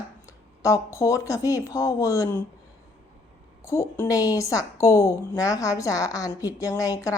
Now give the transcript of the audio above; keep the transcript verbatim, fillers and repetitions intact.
ตอกโค้ดค่ะพี่พ่อเวิร์น คุเนสโกนะคะพี่จ๋าอ่านผิดยังไงกรา